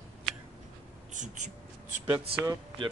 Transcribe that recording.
Tu pètes ça, puis.